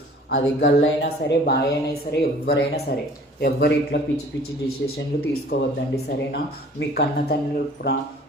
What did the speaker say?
అది గర్ల్ అయినా సరే, బాయ్ అయినా సరే, ఎవరైనా సరే, ఎవ్వరు ఇట్లా పిచ్చి పిచ్చి డిసిషన్లు తీసుకోవద్దండి, సరేనా? మీ కన్న తండ్రి.